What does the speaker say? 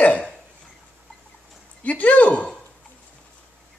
You do.